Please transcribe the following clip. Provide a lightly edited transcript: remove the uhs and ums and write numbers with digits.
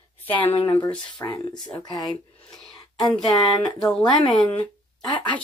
Family members, friends, okay? And then the lemon, I